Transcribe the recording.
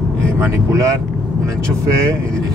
Manipular un enchufe y dirigir.